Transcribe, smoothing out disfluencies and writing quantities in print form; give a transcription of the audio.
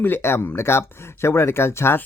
มิลลิแอมป์นะครับใช้เวลาในการชาร์จ